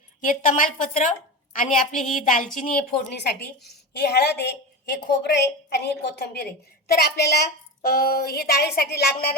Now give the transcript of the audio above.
हे तमालपत्र आणि आपली ही दालचिनी आहे फोडणीसाठी, ही हळद आहे, हे खोबरं आहे आणि हे कोथिंबीर आहे. तर आपल्याला हे डाळीसाठी लागणारं.